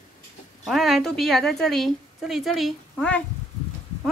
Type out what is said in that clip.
来来，杜比亚在这里，这里，这里，来。